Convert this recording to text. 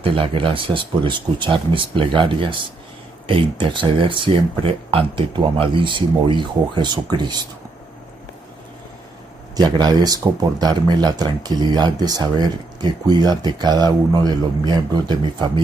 Las gracias por escuchar mis plegarias e interceder siempre ante tu amadísimo Hijo Jesucristo. Te agradezco por darme la tranquilidad de saber que cuidas de cada uno de los miembros de mi familia.